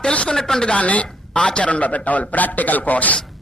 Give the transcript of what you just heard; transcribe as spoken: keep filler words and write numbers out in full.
తెలుసుకున్నటువంటి దాన్ని ఆచరణలో పెట్టవాలి, ప్రాక్టికల్ కోర్స్.